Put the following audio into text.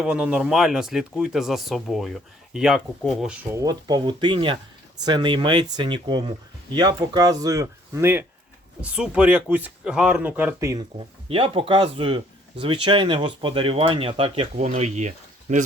Воно нормально, слідкуйте за собою, як у кого що. От павутиння, це не йметься нікому. Я показую не супер якусь гарну картинку. Я показую звичайне господарювання, так як воно є. Не.